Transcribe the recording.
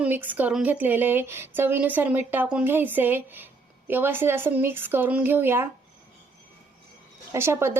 Mix करून घेतलेले आहे. चवीनुसार मीठ टाकून घ्यायचे. व्यवस्थित असं मिक्स करून घेऊया. अशा पद्धतीने.